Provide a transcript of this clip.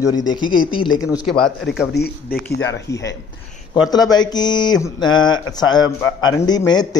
कमजोरी देखी गई थी, लेकिन उसके बाद रिकवरी देखी जा रही है। गौरतलब है कि अरंडी में।